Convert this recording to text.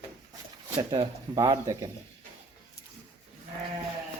চারটা বার দেখেন।